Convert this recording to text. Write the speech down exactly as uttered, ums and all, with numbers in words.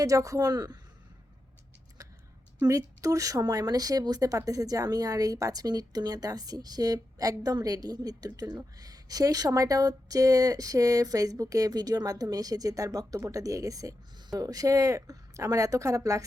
যখন মৃত্যুর সময়, মানে সে বুঝতে পারতেছে যে আমি আর এই পাঁচ মিনিট দুনিয়াতে আসি, সে একদম রেডি মৃত্যুর জন্য। সেই সময়টা হচ্ছে সে ফেসবুকে ভিডিওর মাধ্যমে এসে যে তার বক্তব্যটা দিয়ে গেছে, তো সে আমার এত খারাপ লাগছে।